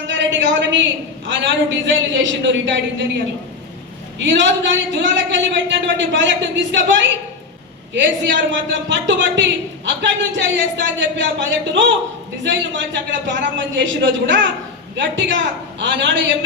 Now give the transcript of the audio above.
రంగారెడ్డి కావాలని ఆనాడు డిజైన్లు చేసిండు రిటైర్డ్ ఇంజనీర్లు. ఈ రోజు దాన్ని జూరాలకెళ్ళి పెట్టినటువంటి ప్రాజెక్టును తీసుకుపోయి కేసీఆర్ మాత్రం పట్టుబట్టి అక్కడి నుంచే చేస్తా అని చెప్పి ఆ ప్రాజెక్టును డిజైన్లు మార్చి అక్కడ ప్రారంభం చేసిన రోజు కూడా గట్టిగా ఆనాడు.